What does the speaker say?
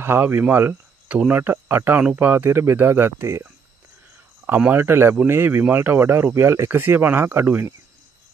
හා විමල් 3ට 8 අනුපාතයට බෙදා ගත්තේය. අමල්ට ලැබුණේ විමල්ට වඩා රුපියල් 150ක් අඩුවෙනි.